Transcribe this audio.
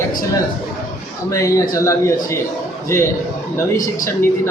Excellence અમે અહીંયા ચલાવીએ છીએ, જે નવી શિક્ષણ નીતિના.